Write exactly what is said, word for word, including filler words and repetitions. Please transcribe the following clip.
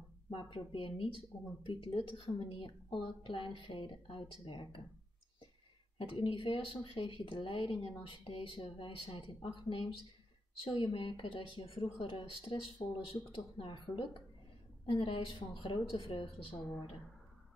Maar probeer niet op een pietluttige manier alle kleinigheden uit te werken. Het universum geeft je de leiding en als je deze wijsheid in acht neemt, zul je merken dat je vroegere stressvolle zoektocht naar geluk een reis van grote vreugde zal worden.